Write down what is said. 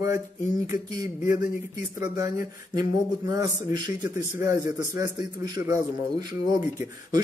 И никакие беды, никакие страдания не могут нас лишить этой связи. Эта связь стоит выше разума, выше логики,